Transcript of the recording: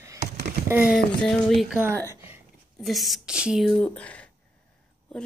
And then we got this cute, what